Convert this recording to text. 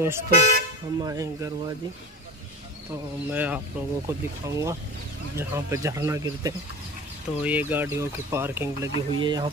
दोस्तों हम आए हैं गरवाजी, तो मैं आप लोगों को दिखाऊंगा जहाँ पे झरना गिरते हैं। तो ये गाड़ियों की पार्किंग लगी हुई है यहाँ।